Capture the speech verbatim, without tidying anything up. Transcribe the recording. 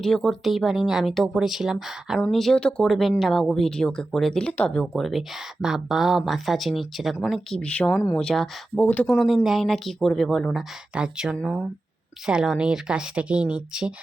Video করতেই পারিনি, আমি তো ওপরে ছিলাম। আর উনি যেহেতু করবেন না, বাবু ভিডিওকে করে দিলে তবেও করবে। বাবা মাসাজ নিচ্ছে দেখো, মানে কি ভীষণ মজা। বউ তো কোনো দিন দেয় না, কী করবে বলো না, তার জন্য স্যালনের কাছ থেকেই নিচ্ছে।